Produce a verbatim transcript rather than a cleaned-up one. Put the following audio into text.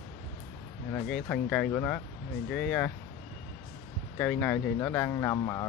Đây là cái thân cây của nó. Thì cái cây này thì nó đang nằm ở.